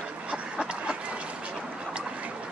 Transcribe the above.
(no speech)